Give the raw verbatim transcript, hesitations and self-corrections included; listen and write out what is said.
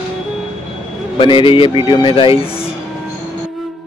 बने रहिए वीडियो में गाइस।